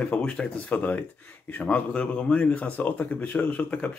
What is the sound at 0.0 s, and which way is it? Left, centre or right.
Speech, left.